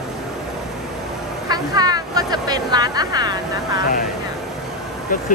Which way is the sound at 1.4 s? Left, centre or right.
Centre.